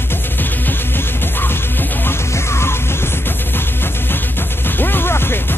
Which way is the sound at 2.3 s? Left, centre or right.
Left.